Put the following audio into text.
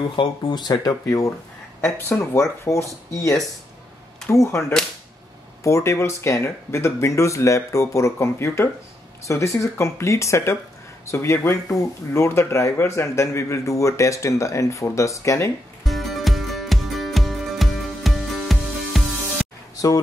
How to set up your Epson Workforce ES200 portable scanner with a Windows laptop or a computer. So this is a complete setup. So we are going to load the drivers and then we will do a test in the end for the scanning. So